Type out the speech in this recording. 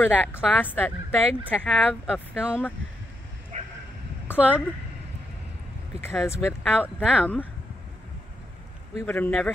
For that class that begged to have a film club, because without them, we would have never